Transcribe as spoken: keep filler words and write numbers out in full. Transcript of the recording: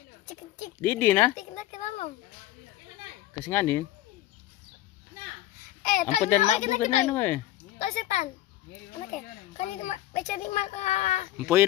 Cik cik. Didi na. Tik na kita. Kasih nganin. Eh, ampo dan makbu kan anu eh. Toy setan. Anak ya. Kan itu baca di maka. Empoi.